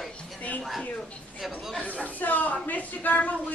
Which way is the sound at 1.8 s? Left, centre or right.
Left.